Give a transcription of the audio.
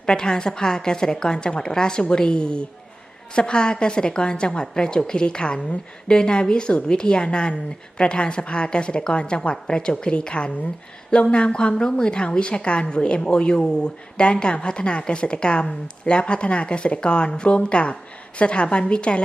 ประธานสภาเกษตรกรจังหวัดราชบุรี สภาเกษตรกรจังหวัดประจวบคีรีขันธ์ โดยนายวิสูตรวิทยานันท์ประธานสภาเกษตรกรจังหวัดประจวบคีรีขันธ์ ลงนามความร่วมมือทางวิชาการหรือ MOU ด้านการพัฒนาเกษตรกรรม และพัฒนาเกษตรกรร่วมกับสถาบันวิจัย